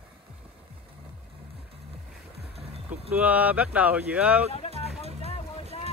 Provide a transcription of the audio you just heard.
Cuộc đua bắt đầu giữa.